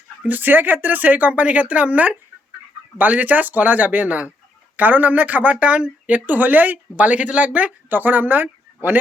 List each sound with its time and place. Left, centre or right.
0.3 s speech: right
7.9 s speech: right